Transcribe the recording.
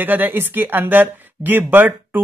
देखा जाए इसके अंदर give birth to.